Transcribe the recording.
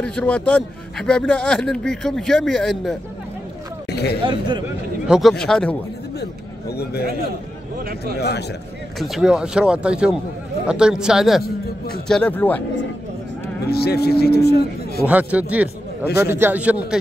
الوطن. حبابنا أهلا بكم جميعا. هو بشحال هو؟ هو ب 310. 310 وعطيتهم 9000، 3000 الواحد. بزاف شي زيتون. وهات تدير بالي كاع جنقي.